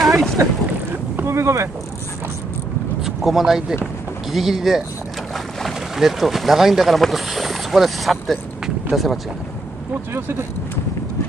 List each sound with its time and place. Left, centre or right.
0.0 s boat: centre
1.2 s boat: right
3.0 s speech: centre
5.9 s speech: centre
10.1 s speech: right